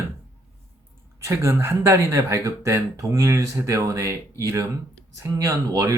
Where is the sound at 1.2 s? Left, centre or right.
Right.